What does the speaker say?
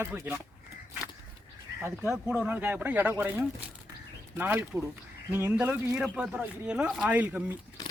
வைக்கலாம். அதுக்காக கூட ஒரு நாள் காயப்பட எடை குறையும், நாள் கூடும். நீங்கள் எந்த அளவுக்கு ஈரப்பதத்தோட வைக்கிறீங்களோ ஆயில் கம்மி.